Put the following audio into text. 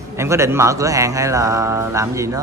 Em có định mở cửa hàng hay là làm gì nữa?